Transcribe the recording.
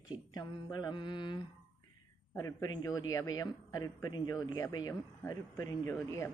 Chitrambalam. அருட்பெருஞ்சோதி அபயம், அருட்பெருஞ்சோதி அபயம், அருட்பெருஞ்சோதி அபயம்.